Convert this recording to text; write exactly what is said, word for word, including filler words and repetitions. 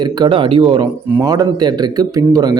ஏற்காடு அடிவாரம் மாடர்ன் தேட்டருக்கு பின்புறங்க.